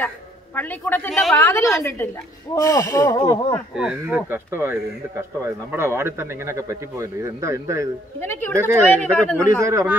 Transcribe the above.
പള്ളിക്കൂടത്തിന്റെ വാതിൽ കണ്ടിട്ടില്ല. എന്ത് കഷ്ടമായത്, എന്ത് കഷ്ടമായത്. നമ്മുടെ വാർഡിൽ തന്നെ ഇങ്ങനെയൊക്കെ പറ്റിപ്പോയല്ലോ. ഇതെന്താ ഇത്? ഇതൊക്കെ പോലീസുകാർ അറിഞ്ഞ.